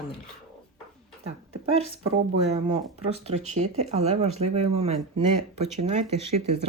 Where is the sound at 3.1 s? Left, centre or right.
Right.